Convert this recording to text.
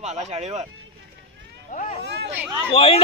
मला शाळेवर. पॉइंट.